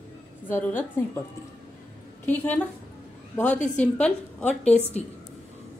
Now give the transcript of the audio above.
ज़रूरत नहीं पड़ती, ठीक है ना। बहुत ही सिंपल और टेस्टी।